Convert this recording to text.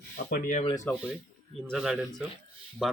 आपण यावेळेस लावतोय इंजा झाडांचं.